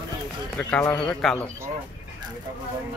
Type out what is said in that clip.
এটা কালার হবে কালো।